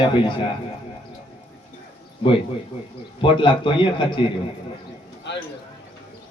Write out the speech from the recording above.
પૈસા બોય 5 લાખ તો અહીંયા ખર્ચી રહ્યો.